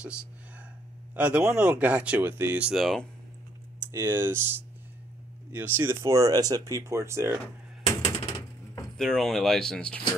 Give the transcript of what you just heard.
The one little gotcha with these, though, is you'll see the four SFP ports there. They're only licensed for